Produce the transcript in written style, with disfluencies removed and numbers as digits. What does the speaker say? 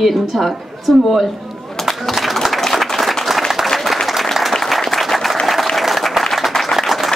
Jeden Tag. Zum Wohl.